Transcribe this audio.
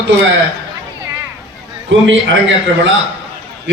கும்மி அரங்கேற்ற விழா.